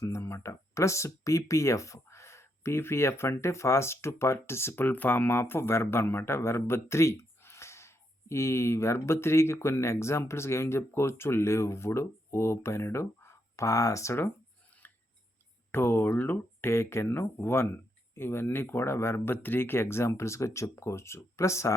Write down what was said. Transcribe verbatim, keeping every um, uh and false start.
అనమాట. Plus PPF. PPF అంటే past participle form of verb అనమాట. Verb three. ఈ వెర్బ్ త్రీకి కొన్ని ఎగ్జాంపుల్స్ ఏం చెప్పుకోవచ్చు? Lived, opened, passed, told, taken, won. ఇవన్నీ కూడా వెర్బ్ త్రీకి ఎగ్జాంపుల్స్గా చెప్పుకోవచ్చు. ప్లస్.